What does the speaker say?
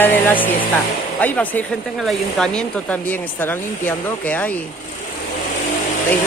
De la siesta. Ahí va a ser gente en el ayuntamiento también, estarán limpiando, ¿qué hay? ¿Veis?